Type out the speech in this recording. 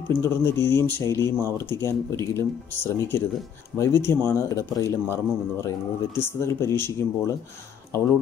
പിന്തുടർന്ന രീതിയും ശൈലിയും ആവർത്തിക്കാൻ ഒരിക്കലും ശ്രമിക്കരുത്. വൈവിധ്യമാണ് കിടപ്പറയിലെ മർമ്മം എന്ന് പറയുന്നത്. വ്യത്യസ്തതകൾ പരീക്ഷിക്കുമ്പോൾ അവളോട്.